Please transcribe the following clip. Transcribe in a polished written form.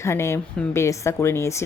এখানে বেরেস্তা করে নিয়েছি।